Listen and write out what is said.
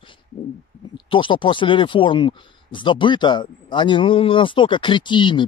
то, что после реформ здобыто, они, ну, настолько кретины.